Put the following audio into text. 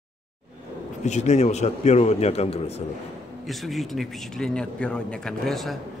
Впечатление ваше от первого дня Конгресса? Исключительные впечатления от первого дня Конгресса.